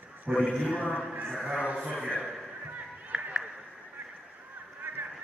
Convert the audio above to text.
Победила Захарова Софья.